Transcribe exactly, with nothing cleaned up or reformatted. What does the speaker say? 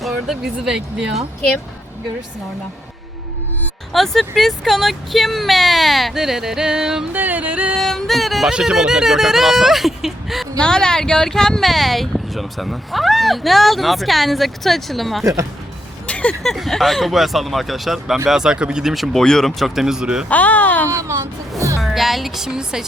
Orada bizi bekliyor. Kim? Görürsün orada. O sürpriz konuk kim mi? Dırırırım, dırırırım, dırırırım. Başka kim olacak? Görkem Aslan. Ne haber Görkem Bey? İyi canım senden. Ne aldınız Ne yapayım? kendinize kutu açılımı? Ayakkabı boyası aldım arkadaşlar. Ben beyaz ayakkabı giydiğim için boyuyorum. Çok temiz duruyor. Aa, Mantıklı. Geldik şimdi.